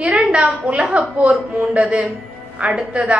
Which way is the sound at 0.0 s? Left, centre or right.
Right.